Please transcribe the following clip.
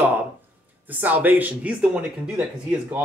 The salvation. He's the one that can do that because he is God.